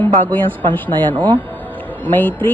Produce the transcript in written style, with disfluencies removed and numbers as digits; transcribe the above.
Bago yung sponge na yan, oh. May 3